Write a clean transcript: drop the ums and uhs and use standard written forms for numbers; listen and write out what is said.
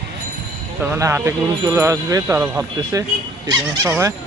তার মানে হাটে গরু চলে আসবে তারা ভাবতেছে যে কোনো সময়।